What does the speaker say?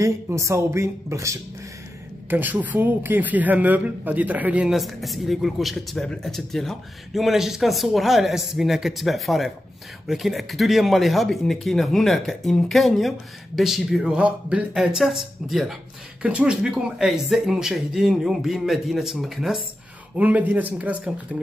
مصاوبين بالخشب. كنشوفوا كاين فيها meuble، غادي يطرحوا لي الناس الأسئلة يقول لك واش كتباع بالاثاث ديالها. اليوم أنا جيت كنصورها على أساس بأنها كتباع فارغة، ولكن أكدوا لي ماليها بان كاينه هناك إمكانية باش يبيعوها بالاثاث ديالها. كنتواجد بكم أعزائي المشاهدين اليوم بمدينة مكناس، ومن مدينة مكناس كنقدم.